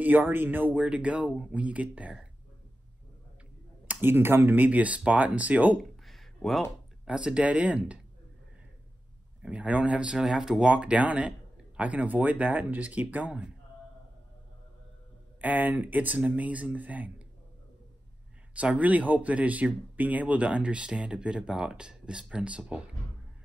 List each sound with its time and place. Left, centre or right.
0.0 s speech: right
3.8 s speech: right
5.8 s a sound: centre
7.1 s speech: centre
9.4 s speech: centre
15.4 s speech: right
18.5 s speech: centre